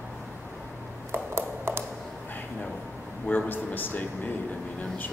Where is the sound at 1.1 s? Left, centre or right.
Right.